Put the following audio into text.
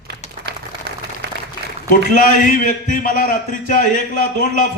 कुठलाही व्यक्ती मला रात्रीच्या 1ला 2ला.